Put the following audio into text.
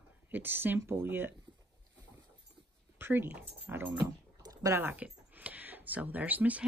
It's simple yet pretty. I don't know, but I like it. So there's Miss.